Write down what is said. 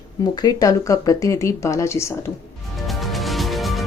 मुखेड तालुका प्रतिनिधी बालाजी साधू.